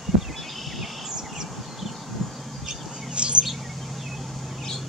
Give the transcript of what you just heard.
(no speech)